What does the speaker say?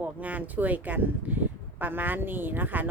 ออกงานช่วยกัน ประมาณนี้นะคะ